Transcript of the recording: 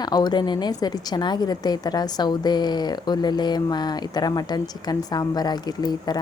ಅವರೇನೇ ಸರಿ ಚೆನ್ನಾಗಿರುತ್ತೆ ಈ ಥರ ಸೌದೆ ಒಲೆಲೇ ಈ ಥರ ಮಟನ್ ಚಿಕನ್ ಸಾಂಬಾರಾಗಿರಲಿ ಈ ಥರ.